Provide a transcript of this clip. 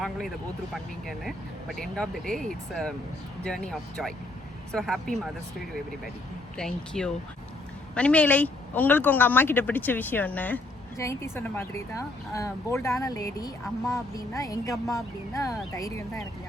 நாங்களும் இதை go through பண்ணுவீங்கன்னு. But end of the day, it's a journey of joy. So happy Mother's Day to everybody. Thank you. Manimekalai, உங்களுக்கு உங்கள் அம்மா கிட்ட பிடிச்ச விஷயம் என்ன? ஜெயந்தி சொன்ன மாதிரி தான், போல்டான லேடி. அம்மா அப்படின்னா, எங்கள் அம்மா அப்படின்னா தைரியம் தான் எனக்கு.